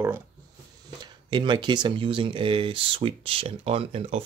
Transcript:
In my case, I'm using a switch, an on and off.